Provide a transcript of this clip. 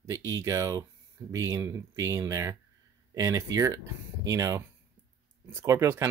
The ego being there. And if you're, you know, Scorpio's kind